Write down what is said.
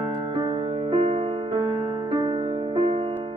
(no speech)